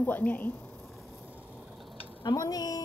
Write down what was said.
Gwa niya eh. Amo ni.